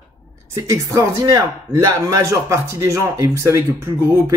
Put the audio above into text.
C'est extraordinaire. La majeure partie des gens, et vous savez que plus gros